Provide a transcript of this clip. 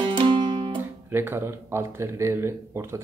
Re karar, alt tel, re ve orta.